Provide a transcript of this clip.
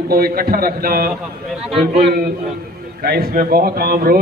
को इकट्ठा रखना बुलबुल का इसमें बहुत अहम रोल।